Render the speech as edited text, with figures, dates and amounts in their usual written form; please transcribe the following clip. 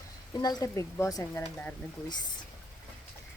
ഇന്നലത്തെ big boss എങ്ങനെ ഉണ്ടായിരുന്നു ഗുയ്സ്?